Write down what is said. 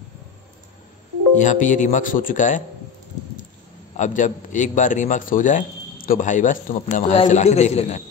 यहाँ पे ये रीमक्स हो चुका है। अब जब एक बार रीमक्स हो जाए तो भाई बस तुम अपना महल चला के देख लेना।